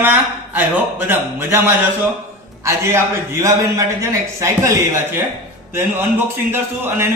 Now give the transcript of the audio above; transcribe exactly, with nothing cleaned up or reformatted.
I hope બધા મજામાં જ હશો. આજે આપણે જીવાબેન માટે છે ને એક સાયકલ લેવા છે, તો એનું અનબોક્સિંગ કરશું અને એનું.